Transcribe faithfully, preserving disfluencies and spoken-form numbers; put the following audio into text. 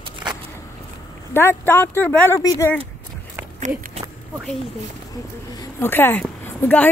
That doctor better be there. Yeah. Okay, he's there. Okay, we got.